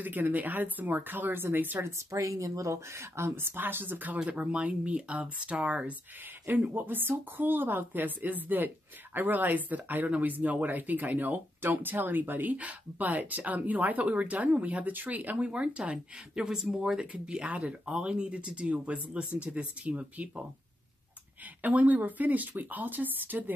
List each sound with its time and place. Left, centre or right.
0.0 s speech: right
1.9 s speech: right
4.3 s speech: right
6.4 s speech: right; by 16.4 s centre
16.4 s speech: centre
17.0 s speech: right
21.6 s speech: right